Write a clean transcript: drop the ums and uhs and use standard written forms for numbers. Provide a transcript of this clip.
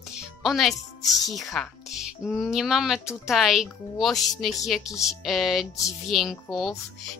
Ona jest cicha. Nie mamy tutaj głośnych jakichś dźwięków.